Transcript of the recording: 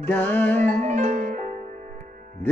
Die.